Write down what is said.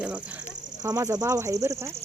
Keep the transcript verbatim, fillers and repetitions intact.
बघा, हा माझा भाव आहे बरं का.